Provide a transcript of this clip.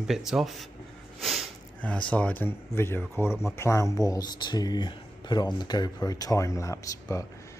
Bits off. Sorry I didn't video record it. My plan was to put it on the GoPro time lapse, but